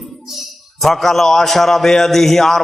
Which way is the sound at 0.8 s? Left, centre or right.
Centre.